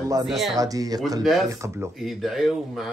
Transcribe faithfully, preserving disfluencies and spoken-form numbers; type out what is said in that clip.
الله الناس غادي يقل- والناس يقبلوا. يدعيو مع.